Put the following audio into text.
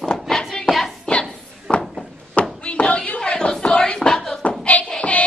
Matter, yes, yes. We know you heard those stories about those AKA.